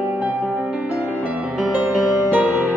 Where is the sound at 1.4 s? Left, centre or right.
Centre.